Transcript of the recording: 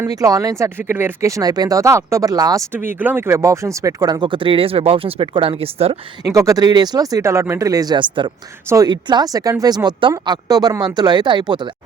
వీక్లో online certificate verification అయిపోయిన తర్వాత అక్టోబర్ లాస్ట్ వీక్లో మీకు వెబ్ ఆప్షన్స్ పెట్టుకోవడానికి ఒక 3 days web options పెట్టుకోవడానికి ఇస్తారు. ఇంకొక 3 డేస్లో seat allotment release చేస్తారు. సో ఇట్లా సెకండ్ ఫేజ్ మొత్తం అక్టోబర్ మంత్లో అయితే అయిపోతుంది.